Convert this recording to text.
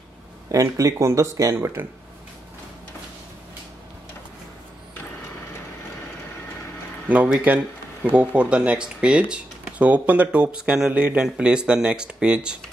And click on the scan button. Now we can go for the next page. So open the top scanner lid and place the next page.